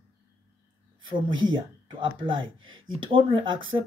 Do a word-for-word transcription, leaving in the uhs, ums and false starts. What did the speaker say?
from here to apply. It only accepts.